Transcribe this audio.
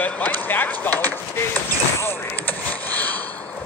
But my tax dollars pay their salary.